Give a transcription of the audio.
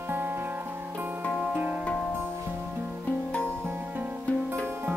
(no speech)